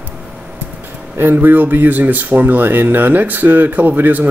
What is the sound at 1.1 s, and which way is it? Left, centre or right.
Speech, right.